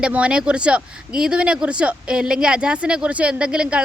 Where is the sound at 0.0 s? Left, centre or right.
Centre.